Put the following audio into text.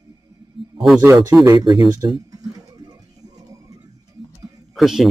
Jose Altuve for Houston. Christian